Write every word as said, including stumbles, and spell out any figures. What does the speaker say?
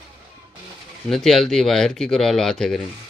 નથી હાલતી ભાઈ, હરખી કરો, હાલો હાથે કરીને.